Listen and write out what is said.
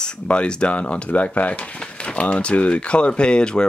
Body's done. Onto the backpack. Onto the color page where